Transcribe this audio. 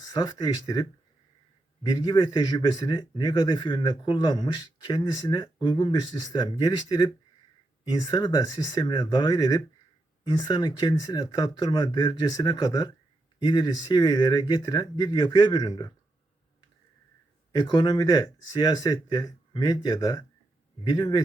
Saf değiştirip bilgi ve tecrübesini negatif yönde kullanmış, kendisine uygun bir sistem geliştirip insanı da sistemine dahil edip insanı kendisine taptırma derecesine kadar ileri seviyelere getiren bir yapıya büründü. Ekonomide, siyasette, medyada, bilim ve